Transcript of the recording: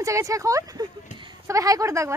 পৌঁছে গেছে এখন। সবাই হাই করে দাও।